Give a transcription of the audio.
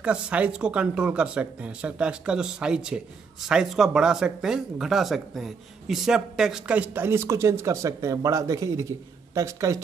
का साइज को कंट्रोल कर सकते हैं। टेक्स्ट का जो साइज है, साइज को आप बढ़ा सकते हैं, घटा सकते हैं। इससे आप टेक्स्ट का स्टाइलिश को चेंज कर सकते हैं। बड़ा देखिए, ये देखिए टेक्स्ट का।